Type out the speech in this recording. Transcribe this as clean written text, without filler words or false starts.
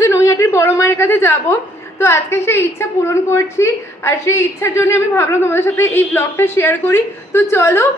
নৈহাটির বড় মায়ের কাছে যাব। তো আজকে সেই ইচ্ছা পূরণ করছি, আর সেই ইচ্ছার জন্য আমি ভাবলাম তোমাদের সাথে এই ব্লগটা শেয়ার করি। তো চলো।